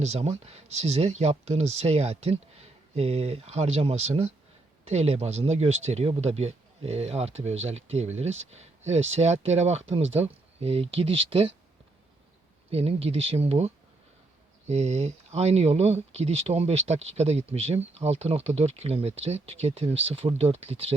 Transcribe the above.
Zaman size yaptığınız seyahatin harcamasını TL bazında gösteriyor. Bu da bir artı bir özellik diyebiliriz. Evet, seyahatlere baktığımızda gidişte benim gidişim bu. Aynı yolu gidişte 15 dakikada gitmişim. 6.4 kilometre. Tüketimim 0.4 litre.